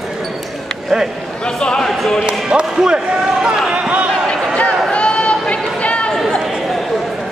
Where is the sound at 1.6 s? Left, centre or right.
Centre.